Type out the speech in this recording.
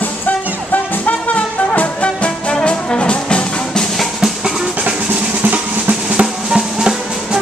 (no speech)